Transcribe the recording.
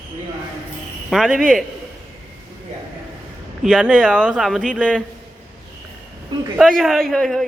มาดิพี่ ยันเลยเอา3 อาทิตย์เลย เอ้ยเฮ้ยเฮ้ยเฮ้ย